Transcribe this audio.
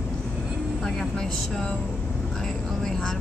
Like at my show, I only had